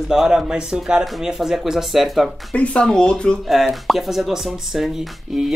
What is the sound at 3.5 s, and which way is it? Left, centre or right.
Speech, centre.